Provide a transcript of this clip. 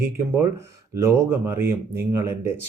സ്നേഹിക്കുമ്പോൾ ലോകമറിയും നിങ്ങൾ എന്റെ.